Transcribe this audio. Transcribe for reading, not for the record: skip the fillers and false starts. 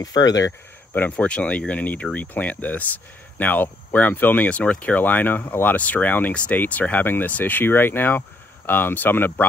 Further, but unfortunately you're going to need to replant this. Now, where I'm filming is North Carolina. A lot of surrounding states are having this issue right now. So I'm going to